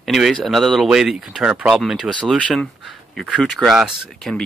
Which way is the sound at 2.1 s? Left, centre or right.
Right.